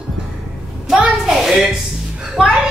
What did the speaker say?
Vontae! Next. Why